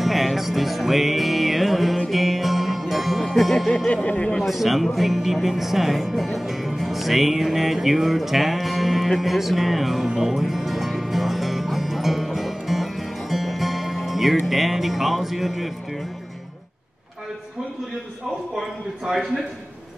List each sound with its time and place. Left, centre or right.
0.0 s music: centre
3.9 s speech: left
4.5 s music: centre
14.4 s speech: centre
18.6 s speech: centre